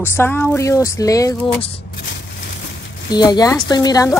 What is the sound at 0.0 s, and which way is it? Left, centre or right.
Speech, centre.